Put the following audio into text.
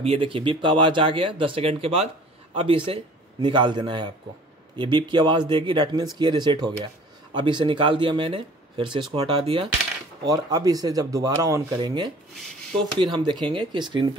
अब ये देखिए बीप का आवाज़ आ गया 10 सेकंड के बाद। अब इसे निकाल देना है आपको। ये बीप की आवाज़ देगी, that means कि ये रिसेट हो गया। अब इसे निकाल दिया मैंने, फिर से इसको हटा दिया और अब इसे जब दोबारा ऑन करेंगे तो फिर हम देखेंगे कि स्क्रीन पे।